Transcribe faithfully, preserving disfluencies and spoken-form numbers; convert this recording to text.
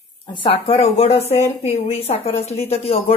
साखर अवघड असेल, पिवळी साखर असली तर ती अवघड.